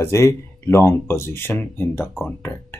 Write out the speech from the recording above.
A long position in the contract.